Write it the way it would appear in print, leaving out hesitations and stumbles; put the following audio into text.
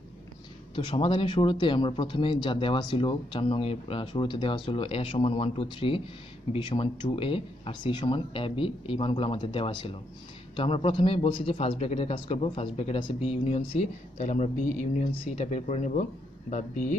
তো সমাধানের শুরুতে আমরা প্রথমে যা দেওয়া ছিল 4 নংয়ের শুরুতে দেওয়া ছিল এ সমান 1 2 3, বি সমান 2a আর সি সমান a b, এই মানগুলো আমাদের দেওয়া ছিল। তো আমরা প্রথমে বলছি যে ফার্স্ট ব্র্যাকেটের কাজ করব। ফার্স্ট ব্র্যাকেট আছে B union C, তাহলে আমরা বি ইউনিয়ন সিটা বের করে নেব, বা বি।